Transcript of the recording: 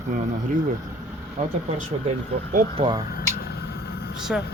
Ми його нагріли. А тепер швиденько. Опа! Все.